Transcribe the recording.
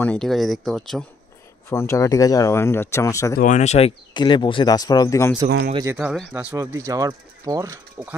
নেই, ঠিক আছে, দেখতে পাচ্ছ ফ্রন্ট চাকা ঠিক আছে। আর অয়ন যাচ্ছে আমার সাথে। তো অয়নের সাইকেলে বসে দাসপাড়া অবধি কমসে কম আমাকে যেতে হবে। দাসপাড়া অবধি যাওয়ার পর ওখান।